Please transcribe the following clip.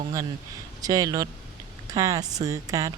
เงินช่วยลดค่าซื้อก๊าซ